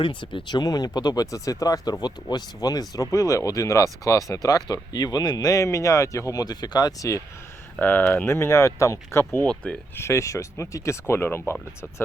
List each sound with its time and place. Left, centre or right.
0.4 s speech: left
6.4 s speech: left
7.8 s speech: left
8.3 s speech: left
9.7 s speech: centre
10.0 s speech: left
11.0 s speech: left